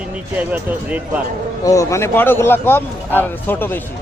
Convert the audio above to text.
নিচে আইবে তো রেট বাড়বে। ও মানে বড়গুলা কম আর ছোট বেশি।